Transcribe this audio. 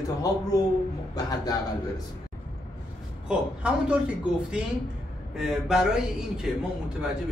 التهاب رو به حداقل برسونه. خب همونطور که گفتیم، برای اینکه ما متوجه.